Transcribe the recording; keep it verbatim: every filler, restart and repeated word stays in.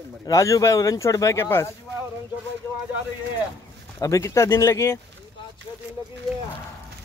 राजू भाई और रणछोड़ भाई के पास। राजू भाई और रणछोड़ भाई के वहाँ जा रही है। अभी कितना दिन लगी है? पाँच छह दिन लगी है।